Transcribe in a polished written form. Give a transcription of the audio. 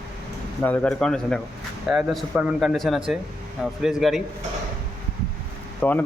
দেখো গাড়ির কন্ডিশন দেখো, একদম সুপারম্যান কন্ডিশন আছে, ফ্রেশ গাড়ি। তো অনেক।